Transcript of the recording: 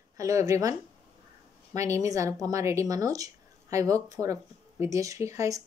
Hello everyone, my name is Anupama Reddy Manoj. I work for Vidyashree High